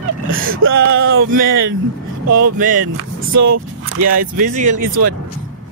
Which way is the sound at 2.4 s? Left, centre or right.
Right.